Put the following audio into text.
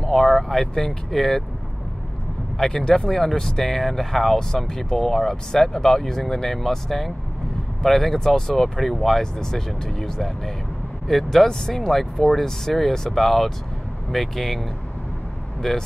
I can definitely understand how some people are upset about using the name Mustang, but I think it's also a pretty wise decision to use that name. It does seem like Ford is serious about making this